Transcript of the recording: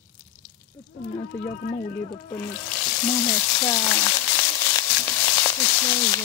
ပပနၢ်သယီကမူၣ်ဝံၤလံ ပပနၢ်မိၢ်ဟဲစၢ်